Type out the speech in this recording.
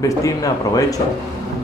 Vestirme, aprovecho.